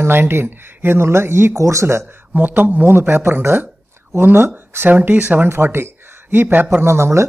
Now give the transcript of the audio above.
19 എന്നുള്ള ഈ കോഴ്സിൽ മൊത്തം 3 പേപ്പറുണ്ട്. ഒന്ന് 7740. ഈ പേപ്പറിനെ നമ്മൾ